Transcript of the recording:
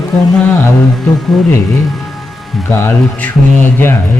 কণা আলতো করে গাল ছুঁয়ে যায়।